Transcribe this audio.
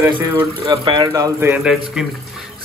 ऐसे वो पैर डालते हैं डेड स्किन।